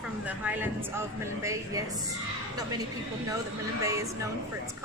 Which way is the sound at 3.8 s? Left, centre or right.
Centre.